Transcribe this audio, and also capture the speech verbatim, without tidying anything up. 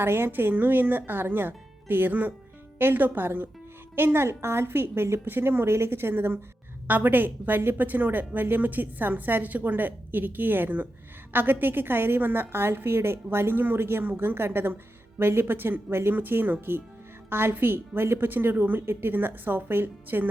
പറയാൻ ചെന്നു എന്ന് അറിഞ്ഞ തീർന്നു, എൽദോ പറഞ്ഞു. എന്നാൽ ആൽഫി വല്യപ്പച്ചന്റെ മുറിയിലേക്ക് ചെന്നതും അവിടെ വല്യപ്പച്ചനോട് വല്യമ്മച്ചി സംസാരിച്ചു കൊണ്ട് ഇരിക്കുകയായിരുന്നു. അകത്തേക്ക് കയറി വന്ന ആൽഫിയുടെ വലിഞ്ഞു മുറുകിയ മുഖം കണ്ടതും വല്യപ്പച്ചൻ വല്യമ്മച്ചിയെ നോക്കി. ആൽഫി വല്യപ്പച്ചന്റെ റൂമിൽ ഇട്ടിരുന്ന സോഫയിൽ ചെന്ന്.